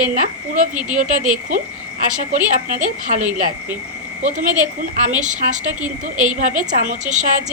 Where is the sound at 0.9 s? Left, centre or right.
Right.